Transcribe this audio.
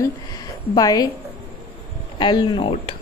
L by L naught.